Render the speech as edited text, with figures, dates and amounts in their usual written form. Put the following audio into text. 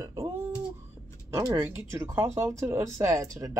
Ooh, I'm gonna get you to cross over to the other side to the